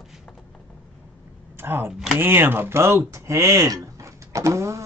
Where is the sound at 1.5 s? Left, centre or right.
Right.